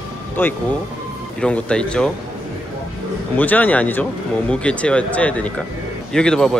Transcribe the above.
또 있고 이런 것 다 있죠. 무제한이 아니죠. 뭐 무게 재야 되니까. 여기도 봐봐.